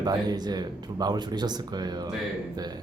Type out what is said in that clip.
많이 이제 좀 마음을 졸이셨을 거예요. 네. 네.